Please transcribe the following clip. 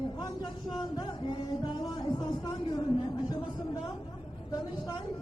Ancak şu anda dava esastan görülme aşamasında Danıştay.